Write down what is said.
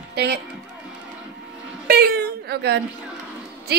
Dang it. Bing! Oh god.